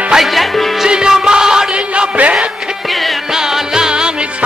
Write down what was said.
اجے اچیاں ماڑیاں ویکھ کے نہ لاویں۔